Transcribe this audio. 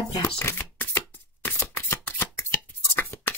Zapraszam.